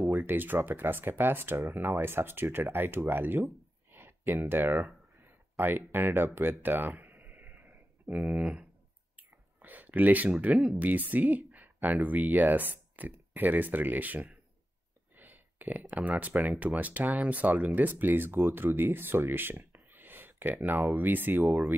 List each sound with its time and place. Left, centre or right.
0.1 s speech: right
3.9 s a sound: right
5.8 s speech: right
6.6 s a sound: right
9.1 s whispering: right
10.7 s speech: right